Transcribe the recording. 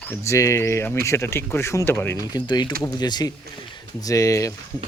যে আমি সেটা ঠিক করে শুনতে পারিনি, কিন্তু এইটুকু বুঝেছি যে।